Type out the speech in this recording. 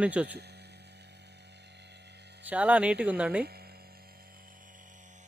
గమనించవచ్చు, చాలా నీట్గా ఉందండి.